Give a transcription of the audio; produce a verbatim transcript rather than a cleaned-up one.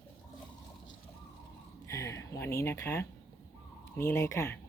อ่าวันนี้นะคะ นี่เลยค่ะ